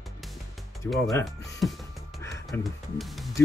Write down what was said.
Do all that. And do